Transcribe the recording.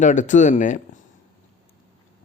അടുത്ത് തന്നെ.